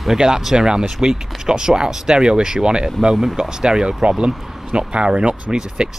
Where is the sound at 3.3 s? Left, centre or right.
Right.